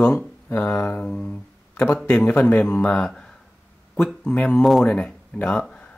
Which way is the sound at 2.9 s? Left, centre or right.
Centre.